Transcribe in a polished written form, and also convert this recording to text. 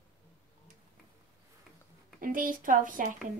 And these 12 seconds.